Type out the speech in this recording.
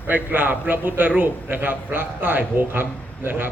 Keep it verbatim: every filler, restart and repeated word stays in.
ไปกราบพระพุทธรูปนะครับ พระใต้โพคำนะครับ